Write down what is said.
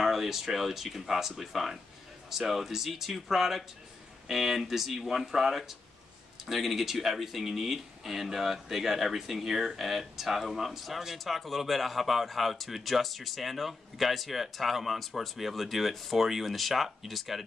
Gnarliest trail that you can possibly find. So the Z2 product and the Z1 product, they're going to get you everything you need, and they got everything here at Tahoe Mountain Sports. Now we're going to talk a little bit about how to adjust your sandal. The guys here at Tahoe Mountain Sports will be able to do it for you in the shop. You just got to